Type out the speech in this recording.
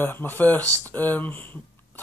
My first.